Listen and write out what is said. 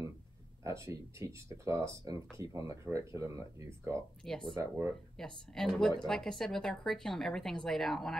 Actually teach the class and keep on the curriculum that you've got. Yes. Would that work? Yes. And with, like I said, with our curriculum, everything's laid out. When